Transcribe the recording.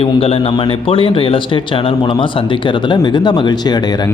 உங்களை நம்ம Napoleon real estate channel மூலமாக சந்திக்கிறதுல மிகுந்த மகிழ்ச்சி அடைகிறேங்க.